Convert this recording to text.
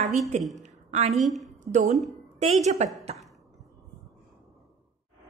जावित्री आणि 2 तेजपत्ता.